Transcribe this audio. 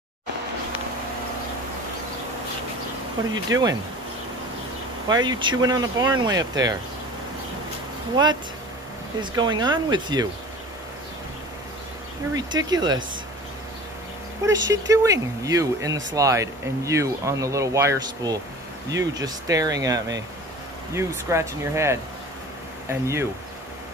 What are you doing? Why are you chewing on the barn way up there? What is going on with you? You're ridiculous. What is she doing? You in the slide and you on the little wire spool. You just staring at me. You scratching your head. And you.